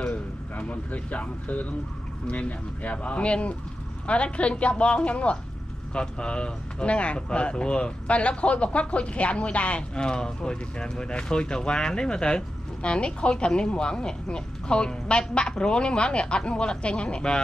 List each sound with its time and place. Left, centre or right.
0.0 s speech: left